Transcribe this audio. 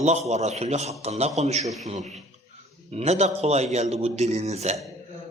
Allah ve Resulü hakkında konuşursunuz. Ne de kolay geldi bu dilinize.